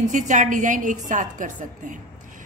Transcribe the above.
3 से 4 डिज़ाइन एक साथ कर सकते हैं।